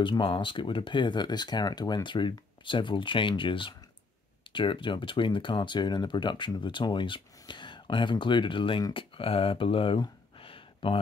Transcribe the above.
Mask, it would appear that this character went through several changes between the cartoon and the production of the toys. I have included a link below.